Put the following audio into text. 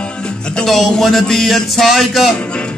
I don't wanna be a tiger.